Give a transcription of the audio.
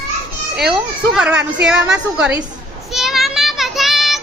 એવું શું કરવાનું સેવામાં? શું કરીશ? સેવામાં બધા.